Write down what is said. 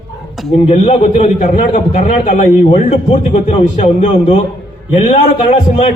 ನಿಮ್ಗೆಲ್ಲ ಗೊತ್ತಿರೋದು, ಈ ಕರ್ನಾಟಕ, ಕರ್ನಾಟಕ ಅಲ್ಲ, ಈ ವರ್ಲ್ಡ್ ಪೂರ್ತಿ ಗೊತ್ತಿರೋ ವಿಷಯ ಒಂದೇ ಒಂದು, ಎಲ್ಲಾರು ಕನ್ನಡ ಸಿನಿಮಾ.